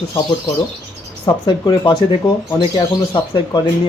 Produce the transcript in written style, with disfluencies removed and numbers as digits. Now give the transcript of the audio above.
Support করো, subscribe করে পাশে থেকো। অনেকে এখনও সাবস্ক্রাইব করেননি।